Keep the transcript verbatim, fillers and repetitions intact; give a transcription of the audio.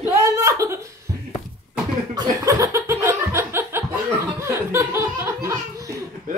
No.